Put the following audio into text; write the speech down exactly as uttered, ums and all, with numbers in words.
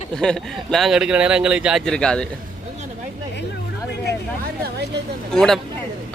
நாங்கள் எடுக்கிற நேரம் எங்களுக்கு சார்ஜ் இருக்காது. உங்களோட.